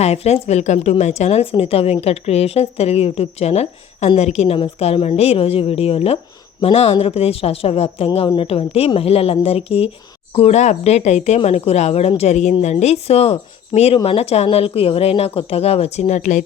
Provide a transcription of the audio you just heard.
Hi friends, welcome to my channel Sunitha Venkat Creations Telugu YouTube channel. అందరికీ నమస్కారం అండి. ఈరోజు వీడియోలో మన ఆంధ్రప్రదేశ్ రాష్ట్ర వ్యాప్తంగా ఉన్నటువంటి మహిళలందరికీ కూడా అప్డేట్ అయితే మనకు రావడం జరిగిందండి. సో మీరు మన ఛానల్కు ఎవరైనా కొత్తగా వచ్చినట్లయితే